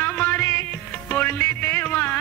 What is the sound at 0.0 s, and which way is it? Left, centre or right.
Music, left.